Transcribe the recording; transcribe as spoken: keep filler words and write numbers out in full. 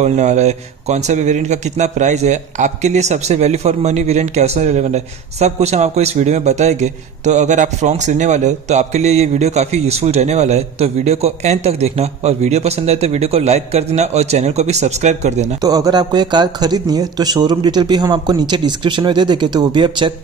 होने वाला है, कौन सा भी वेरिएंट का कितना प्राइस है, आपके लिए सबसे value for money variant क्या रिलेवेंट है, सब कुछ हम आपको इस वीडियो में बताएंगे। तो अगर आप फ्रॉन्क्स लेने वाले हो तो आपके लिए ये वीडियो काफ़ी यूजफुल रहने वाला है। तो वीडियो को एंड तक देखना और वीडियो पसंद आए तो वीडियो को लाइक कर देना और चैनल को भी सब्सक्राइब कर देना। तो अगर आपको ये कार खरीदनी है तो शोरूम डिटेल भी हम आपको नीचे डिस्क्रिप्शन में दे देंगे, तो वो भी आप चेक।